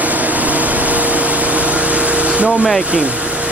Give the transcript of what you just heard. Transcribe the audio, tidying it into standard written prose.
Snowmaking.